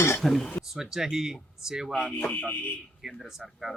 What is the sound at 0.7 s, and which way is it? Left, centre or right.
Speech, centre.